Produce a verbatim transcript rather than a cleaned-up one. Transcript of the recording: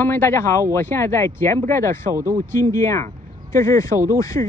朋友们，大家好，我现在在柬埔寨的首都金边啊，这是首都市。